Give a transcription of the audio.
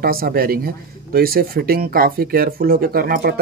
सा बेयरिंग है, तो इसे फिटिंग काफ़ी केयरफुल होकर करना पड़ता है।